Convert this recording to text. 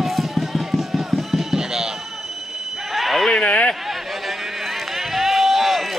Raga. Paolina, eh?